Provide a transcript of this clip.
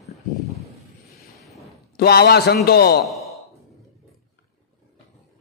તો આવા સંતો.